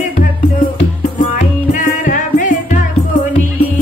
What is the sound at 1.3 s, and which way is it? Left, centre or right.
Music, left.